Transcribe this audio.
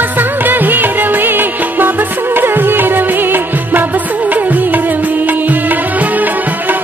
څنګه هېروې، ما به څنګه هېروې، ما به څنګه هېروې.